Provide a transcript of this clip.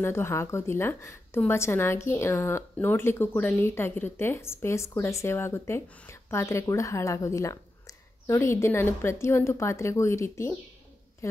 ಅನ್ನೋದು ಆಗೋದಿಲ್ಲ. ತುಂಬ ಚೆನ್ನಾಗಿ ನೋಡಲಿಕ್ಕೂ ಕೂಡ ನೀಟಾಗಿರುತ್ತೆ, ಸ್ಪೇಸ್ ಕೂಡ ಸೇವ್ ಆಗುತ್ತೆ, ಪಾತ್ರೆ ಕೂಡ ಹಾಳಾಗೋದಿಲ್ಲ. ನೋಡಿ, ಇದು ನಾನು ಪ್ರತಿಯೊಂದು ಪಾತ್ರೆಗೂ ಈ ರೀತಿ.